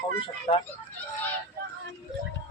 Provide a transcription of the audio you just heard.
पाहू शकता.